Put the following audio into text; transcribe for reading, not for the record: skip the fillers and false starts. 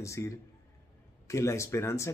Decir que la esperanza